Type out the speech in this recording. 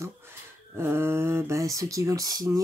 Ceux qui veulent signer.